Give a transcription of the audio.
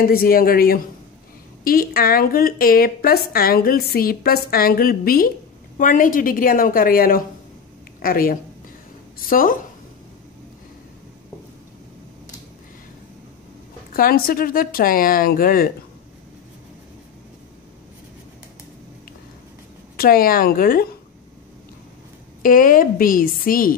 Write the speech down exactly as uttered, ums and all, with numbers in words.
എന്ത് ചെയ്യാൻ കഴിയും? ഈ angle A plus angle C plus angle B one eighty ഡിഗ്രിയാന്ന് നമുക്കറിയാലോ, അറിയാം. So consider the triangle triangle A B C.